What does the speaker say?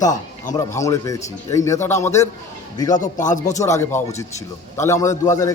আমরা ভাঙড়ে পেয়েছি। এই নেতাটা আমাদের বিগত 5 বছর আগে পাওয়া উচিত ছিল। তাহলে আমাদের 2000।